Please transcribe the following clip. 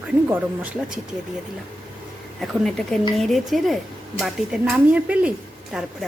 গরম মশলা ছিটিয়ে দিয়ে দিলাম। এখন এটাকে নেড়ে চেড়ে বাটিতে নামিয়ে ফেলি, তারপরে।